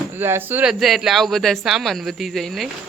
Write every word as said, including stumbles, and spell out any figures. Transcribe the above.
આ સુરત જાય એટલે આવું બધા સામાન વધી જાય નહીં.